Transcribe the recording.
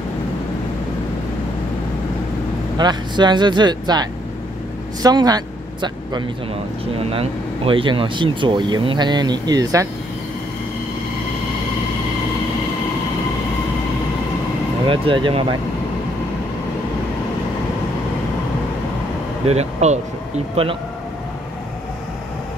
好了，434次在松山站关闭什么？新南回线哦，新左营，看见你113。好了，再见，拜拜。6点21分了。